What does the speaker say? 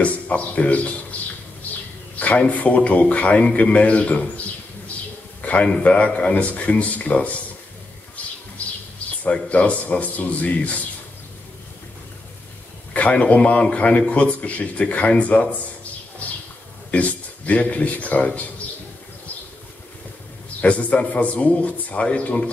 Abbild, kein Foto, kein Gemälde, kein Werk eines Künstlers zeigt das, was du siehst. Kein Roman, keine Kurzgeschichte, kein Satz ist Wirklichkeit. Es ist ein Versuch, Zeit und